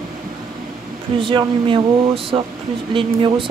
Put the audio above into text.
Les numéros sortent.